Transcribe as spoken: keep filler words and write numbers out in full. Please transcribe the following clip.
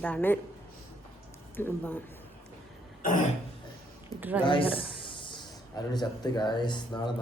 ഇതാണ്. അപ്പം ഡ്രൈവർ. അരുൺ ചത്ത് ഗായ്സ്. നാളെ.